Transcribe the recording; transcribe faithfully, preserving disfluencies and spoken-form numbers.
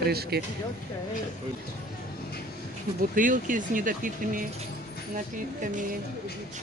Крышки. Бутылки с недопитыми напитками.